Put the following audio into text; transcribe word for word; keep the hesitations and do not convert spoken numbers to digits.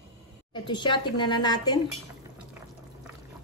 Ito siya, tignan na natin.